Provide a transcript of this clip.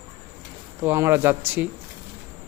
তো আমরা যাচ্ছি।